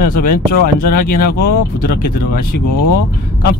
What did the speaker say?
그래서 왼쪽 안전 확인하고 부드럽게 들어가시고.